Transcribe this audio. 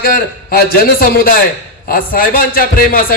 हा जनसमुदाय हा साहेबांच्या प्रेमासाठी.